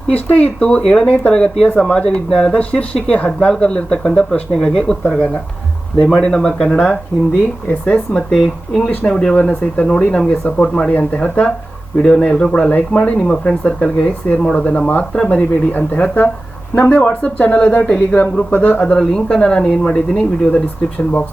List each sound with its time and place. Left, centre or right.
0.1 s speech: left
18.9 s speech: centre